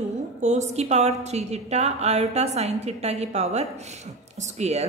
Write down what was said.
2 कोस की power 3 theta iota sine theta की power square.